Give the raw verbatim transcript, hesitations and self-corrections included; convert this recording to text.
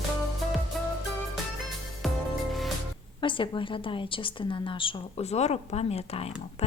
Ось як виглядає частина нашого узору, пам'ятаємо.